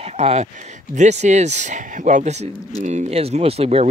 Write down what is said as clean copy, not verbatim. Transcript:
This is mostly where